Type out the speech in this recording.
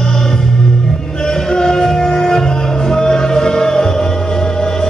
De plena.